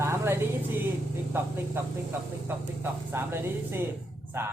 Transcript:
3อะไรได้24ติ๊กตอกติ๊กตอกติ๊กตอกติ๊กตอกติ๊กตอก3อะไรได้24 3